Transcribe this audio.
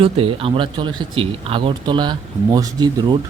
ভিডিওতে আমরা চলে এসেছি আগরতলা মসজিদ রোড।